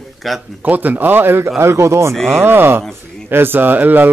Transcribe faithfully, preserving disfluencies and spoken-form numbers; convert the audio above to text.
Cotton. Cotton. Ah, el algodón. Sí, ah, algodón, sí. Es uh, el.